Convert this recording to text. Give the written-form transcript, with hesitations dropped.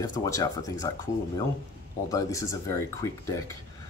You have to watch out for things like Cooler Mill, although this is a very quick deck.